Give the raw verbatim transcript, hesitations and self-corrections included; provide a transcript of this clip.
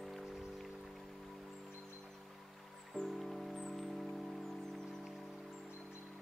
(no speech)